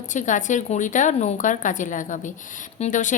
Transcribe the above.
হচ্ছে গাছের গুঁড়িটা নৌকার কাজে লাগাবে। তো।